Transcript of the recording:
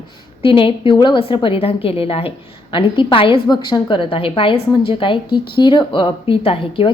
तिने पिवळं वस्त्र परिधान केलेलं आहे आणि ती पायस भक्षण करत आहे. पायस म्हणजे काय की खीर पित आहे किंवा.